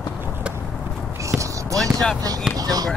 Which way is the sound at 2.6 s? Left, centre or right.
Right.